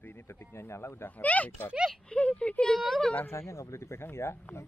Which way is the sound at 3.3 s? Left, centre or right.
Left.